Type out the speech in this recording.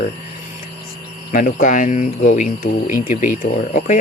Manukan going to incubator o kaya.